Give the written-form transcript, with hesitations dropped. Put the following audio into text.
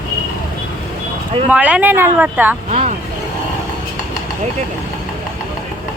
ಮೊಳೆನೇ 40? ಹಾಂ.